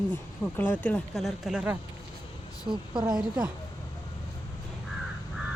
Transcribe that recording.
பூக்களை பற்றில கலர் கலராக சூப்பராக இருக்கா.